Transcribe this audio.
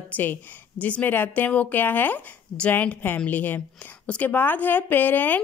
बच्चे जिसमें रहते हैं वो क्या है? जॉइंट फैमिली है। उसके बाद है पेरेंट।